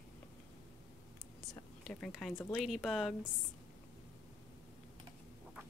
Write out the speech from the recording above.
So different kinds of ladybugs.